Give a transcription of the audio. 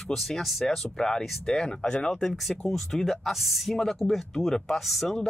Ficou sem acesso para a área externa, a janela teve que ser construída acima da cobertura, passando da